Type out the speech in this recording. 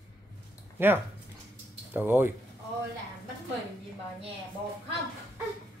Nha. Trời ơi. Ôi làm bánh mì gì mà nhà bột không?